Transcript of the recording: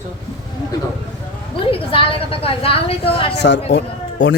বুড়ি জালের কথা কয়, জালই তো। স্যার।